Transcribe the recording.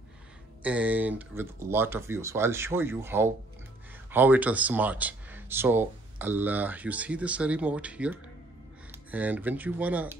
and with a lot of views. So I'll show you how it is smart. So you see this remote here, and when you wanna